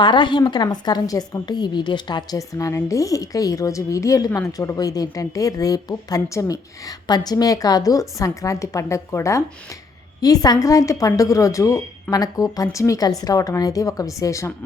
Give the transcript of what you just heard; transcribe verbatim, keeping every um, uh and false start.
వారాహ్యమ్మకి నమస్కారం చేసుకుంటూ ఈ వీడియో స్టార్ట్ చేస్తున్నానండి. ఇక ఈరోజు వీడియోలు మనం చూడబోయేది ఏంటంటే, రేపు పంచమి. పంచమే కాదు, సంక్రాంతి పండుగ కూడా. ఈ సంక్రాంతి పండుగ రోజు మనకు పంచమి కలిసి రావటం అనేది ఒక విశేషం.